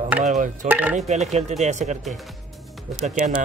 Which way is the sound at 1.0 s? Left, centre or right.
Right.